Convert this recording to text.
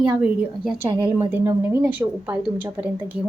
या चॅनेलमध्ये नवनवीन असे उपाय तुमच्यापर्यंत घेऊन.